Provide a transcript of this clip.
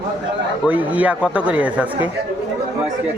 ওই ইয়া কত করে আছে আজকে?